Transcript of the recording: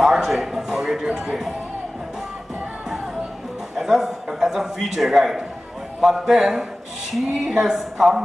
RJ for Radio Today. As a VJ, right? But then she has come.